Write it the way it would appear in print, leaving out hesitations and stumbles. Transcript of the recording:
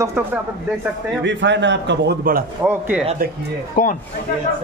दोस्तों, आप देख सकते हैं। ये भी फैन है आपका बहुत बड़ा। ओके। देखिए। कौन?